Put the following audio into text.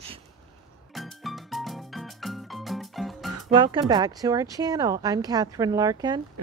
Welcome back to our channel. I'm Catherine Larkin.